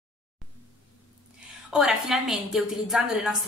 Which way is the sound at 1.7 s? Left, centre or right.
Centre.